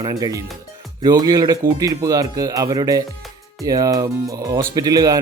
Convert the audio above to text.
കാണാൻ കഴിയുന്നത്. രോഗികളുടെ കൂട്ടിരിപ്പുകാർക്ക് അവരുടെ ഹോസ്പിറ്റലുകാർ.